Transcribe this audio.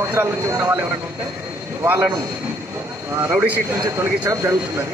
సంవత్సరాల నుంచి ఉన్న వాళ్ళు ఎవరైనా ఉంటే వాళ్ళను రౌడీ షీట్ నుంచి తొలగించడం జరుగుతున్నది.